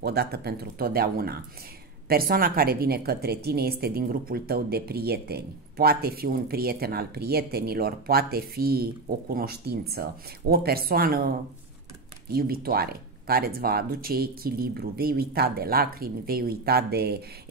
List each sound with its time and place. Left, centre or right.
0.0 s speech: right